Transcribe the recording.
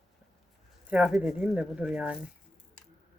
Terapi dediğim de budur yani.